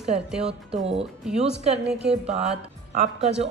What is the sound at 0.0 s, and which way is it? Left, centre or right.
Speech, centre.